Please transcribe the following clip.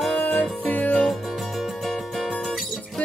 I feel. It's